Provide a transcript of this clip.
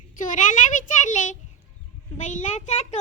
चोराला विचारले, बैलाचा.